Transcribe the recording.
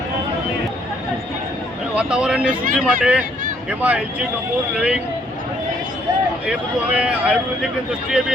અને વાતાવરણની શુદ્ધિ માટે એમાં એલચી, કપૂર, લવિંગ એ બધું અમે આયુર્વેદિકની દૃષ્ટિએ બી.